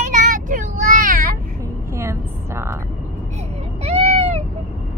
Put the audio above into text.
Not to laugh. You can't stop.